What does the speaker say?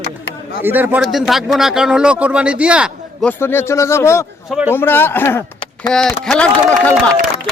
ঈদের পরের দিন থাকবো না, কারণ হলো কোরবানি দিয়া গোস্ত নিয়ে চলে যাব। তোমরা খেলার জন্য খেলবা।